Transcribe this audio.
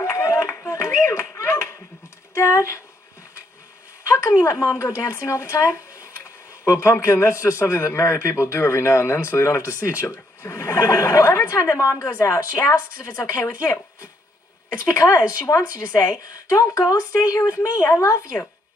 Dad, how come you let Mom go dancing all the time? Well, Pumpkin, that's just something that married people do every now and then so they don't have to see each other. Well, every time that Mom goes out, she asks if it's okay with you. It's because she wants you to say, don't go, stay here with me, I love you.